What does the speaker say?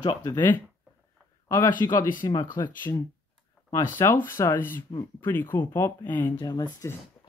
Dropped it there. I've actually got this in my collection myself, so this is pretty cool pop. And let's just